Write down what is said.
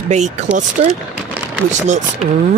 Bake cluster, which looks